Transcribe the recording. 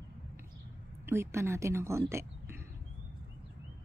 Wait pa natin ng konti.